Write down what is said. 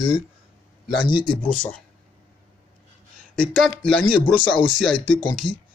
De Lagny et Brossa. Et quand Lagny et Brossa aussi a été conquis,